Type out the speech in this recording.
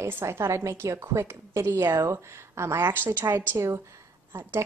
So I thought I'd make you a quick video. I actually tried to